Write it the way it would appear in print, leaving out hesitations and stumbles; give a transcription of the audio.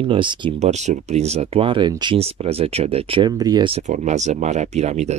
Schimbări surprinzătoare, în 15 decembrie se formează Marea Piramidă.